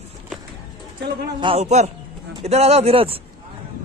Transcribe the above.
चलो। हाँ ऊपर इधर आ जाओ धीरज।